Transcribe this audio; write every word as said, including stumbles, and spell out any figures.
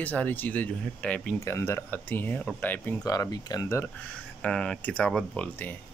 ये सारी चीज़ें जो है टाइपिंग के अंदर आती हैं और टाइपिंग को अरबी के अंदर किताबत बोलते हैं।